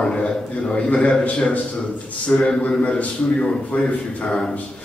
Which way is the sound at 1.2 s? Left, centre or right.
Left.